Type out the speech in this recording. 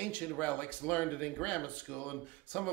Ancient relics, learned it in grammar school, and some of